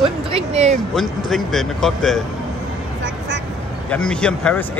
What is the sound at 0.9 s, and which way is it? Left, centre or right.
Speech, centre.